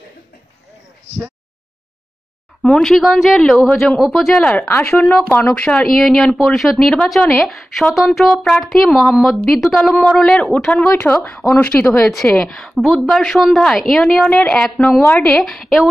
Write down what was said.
মুন্সিগঞ্জের লৌহজং উপজেলার আসন্ন কনকসার ইউনিয়ন পরিষদ নির্বাচনে স্বতন্ত্র প্রার্থী মোহাম্মদ বিদ্যুৎ আলম মরলের উঠান বৈঠক অনুষ্ঠিত হয়েছে। বুধবার সন্ধ্যায় ইউনিয়নের ১ নং ওয়ার্ডে এ।